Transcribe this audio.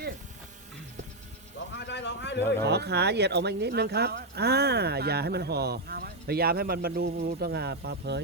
ร้องไห้ได้ร้องไห้เลย ขอขาเหยียดออกมาอีกนิดนึงครับ อย่าให้มันห่อ พยายามให้มันดูสง่าผ่าเผย